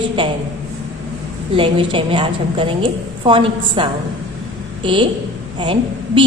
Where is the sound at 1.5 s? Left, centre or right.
Right.